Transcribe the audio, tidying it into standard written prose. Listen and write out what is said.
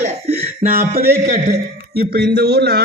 நான் அப்பவே கேட்டேன், இப்ப இந்த ஊர்ல.